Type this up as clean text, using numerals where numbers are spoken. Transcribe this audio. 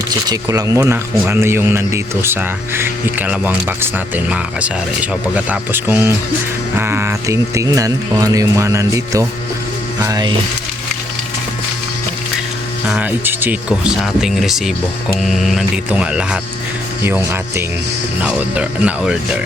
Check ko lang muna kung ano yung nandito sa ikalawang box natin, mga kasari. So pagkatapos kong tingnan kung ano yung mga nandito ay i-check ko sa ating resibo kung nandito nga lahat yung ating na-order.